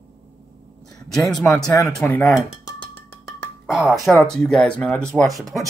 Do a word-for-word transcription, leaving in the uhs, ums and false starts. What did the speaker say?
James Montana twenty-nine. Ah, shout out to you guys, man. I just watched a bunch.